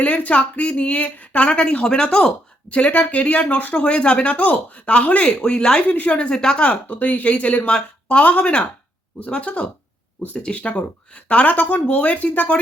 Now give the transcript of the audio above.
ছেলের চাকরি নিয়ে টানাটানি হবে না তো? ছেলেটার কেরিয়ার নষ্ট হয়ে যাবে না তো? তাহলে ওই লাইফ ইন্স্যুরেন্সের টাকা তো সেই ছেলের মার পাওয়া হবে না। বুঝতে পারছো তো? বুঝতে চেষ্টা করো। তারা তখন বউয়ের চিন্তা করে।